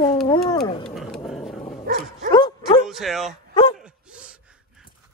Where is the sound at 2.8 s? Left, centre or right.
Centre.